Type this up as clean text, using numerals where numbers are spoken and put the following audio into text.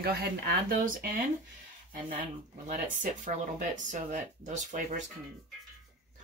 Go ahead and add those in, and then we'll let it sit for a little bit so that those flavors can